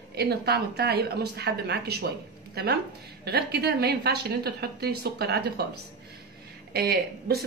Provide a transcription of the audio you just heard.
ان الطعم بتاعها يبقى مستحب معاكي شوية. تمام. غير كده ما ينفعش ان انت تحطي سكر عادي خالص. بصي.